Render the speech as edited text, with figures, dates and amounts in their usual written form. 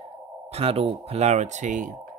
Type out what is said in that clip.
Paddle polarity.